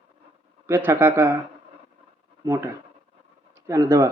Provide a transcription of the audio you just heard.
પેથા કાકા મોટા, ત્યાંને દવા.